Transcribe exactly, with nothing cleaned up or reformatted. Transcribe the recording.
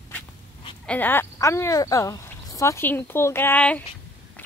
And I, I'm your uh, fucking pool guy.